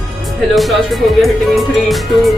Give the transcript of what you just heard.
Hello, claustrophobia hitting in 3, 2.